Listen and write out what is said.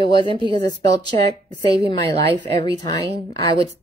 It wasn't because of spell check saving my life every time, I would